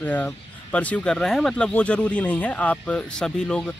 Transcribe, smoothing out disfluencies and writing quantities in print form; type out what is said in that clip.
Pursue कर रहे हैं, मतलब वो ज़रूरी नहीं है। आप सभी लोग।